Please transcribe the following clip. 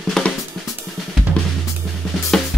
(no speech)